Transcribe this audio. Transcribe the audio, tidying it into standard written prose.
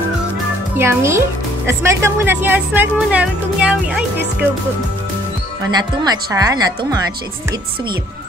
Yummy? Smile ka muna. Siya, smile ka muna. Kung yummy. Ay, Diyos ko po. Oh, not too much, ha? Not too much. It's sweet.